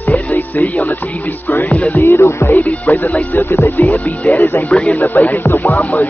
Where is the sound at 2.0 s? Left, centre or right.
Left.